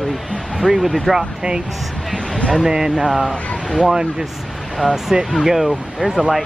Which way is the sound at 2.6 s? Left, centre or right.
Centre.